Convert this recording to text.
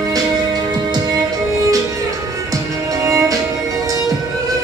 (no speech)